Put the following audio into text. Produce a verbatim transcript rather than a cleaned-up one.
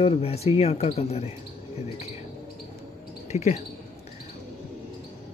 और वैसे ही आँख का कलर है, ये देखिए, ठीक है।